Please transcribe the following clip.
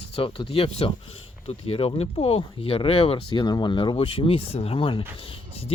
Це, тут є все. Тут є ровний пол, є реверс, є нормальне робоче місце, нормальне.